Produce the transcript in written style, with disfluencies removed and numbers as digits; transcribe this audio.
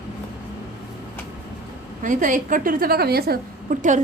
आणि इथं एक कटोरीचं बघा, मी असं पुठ्ठ्यावर.